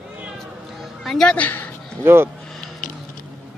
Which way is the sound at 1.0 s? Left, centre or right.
Centre.